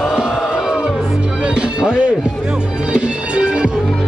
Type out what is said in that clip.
Aê!